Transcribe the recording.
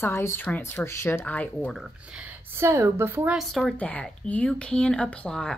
Size transfer should I order? So before I start that, you can apply